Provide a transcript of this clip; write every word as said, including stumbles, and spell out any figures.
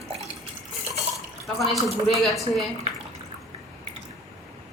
তখন এসে ঘুরে গেছে।